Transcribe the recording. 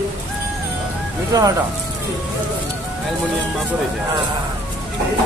मिठो छ त। एल्युमिनियममा पो रहेछ।